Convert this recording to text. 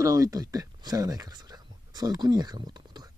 れは置いといて、しゃあないから、それはもう。そういう国やから、もともとが。